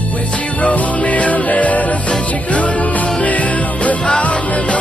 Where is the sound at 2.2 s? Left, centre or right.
Left.